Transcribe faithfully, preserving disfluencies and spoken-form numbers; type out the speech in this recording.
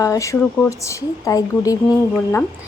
শুরু করছি, তাই গুড ইভিনিং বললাম।